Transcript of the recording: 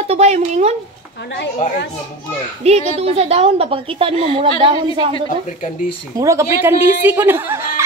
To ba imong ingon? Ana ay oras. Pait nga bugnaw. Di kadung sa dahon ba pagkita nimo murag dahon sa ano to? African DC. Murag African DC ko na.